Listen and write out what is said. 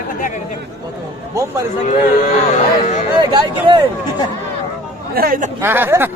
Bomb মারিস নাকি রে? এই গাই কি রে? এই।